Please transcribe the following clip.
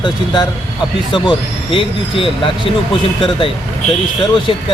तहसीलदार ऑफिससमोर एक दिवसीय लाक्षणिक उपोषण करत आहे. तरी सर्व शेतकरी.